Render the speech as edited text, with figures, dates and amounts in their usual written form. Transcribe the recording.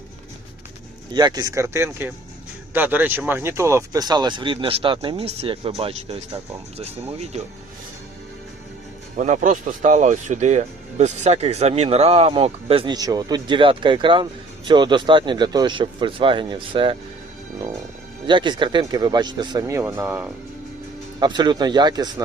Якість картинки. Да, до речі, магнітола вписалась в рідне штатне місце, як ви бачите, ось так вам засніму відео. Вона просто стала ось сюди, без всяких замін рамок, без нічого. Тут дев'ятка екран, цього достатньо для того, щоб в Volkswagen все. Ну, якість картинки ви бачите самі, вона абсолютно якісна.